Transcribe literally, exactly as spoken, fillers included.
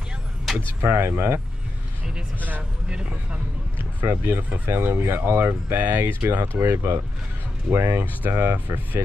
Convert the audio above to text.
It's prime, huh? It is for a beautiful family. For a beautiful family. We got all our bags. We don't have to worry about wearing stuff or fitting.